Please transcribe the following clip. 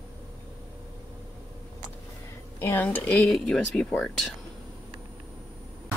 And a USB port.